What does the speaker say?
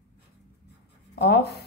of.